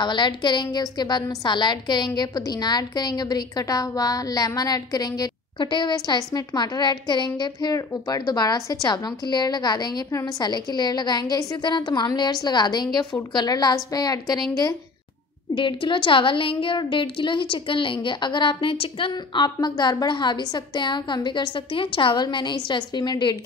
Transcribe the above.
चावल ऐड करेंगे, उसके बाद मसाला ऐड करेंगे, पुदीना ऐड करेंगे बारीक कटा हुआ, लेमन ऐड करेंगे, कटे हुए स्लाइस में टमाटर ऐड करेंगे, फिर ऊपर दोबारा से चावलों की लेयर लगा देंगे, फिर मसाले की लेयर लगाएंगे। इसी तरह तमाम लेयर्स लगा देंगे। Food colour last में ऐड करेंगे। 1.5 किलो चावल लेंगे और 1.5 किलो ही चिकन लेंगे। अगर आपने चिकन आप मकदार बढ़ा भी सकते हैं और कम भी कर सकते हैं। चावल मैंने इस रेसिपी में 1.5।